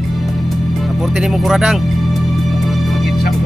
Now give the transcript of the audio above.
Kaporte nimo kuradang.